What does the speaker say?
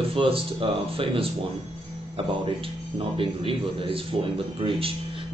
The first famous one about it not being the river that is flowing but the bridge.